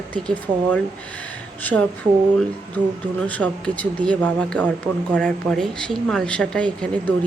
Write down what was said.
থেকে ফল, সব ফুল, ধূপ ধুনো সব কিছু দিয়ে বাবাকে অর্পণ করার পরে সেই মালসাটা এখানে দড়ি।